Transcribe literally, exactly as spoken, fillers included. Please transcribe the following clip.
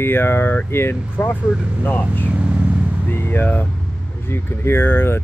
We are in Crawford Notch. The uh, as you can hear, the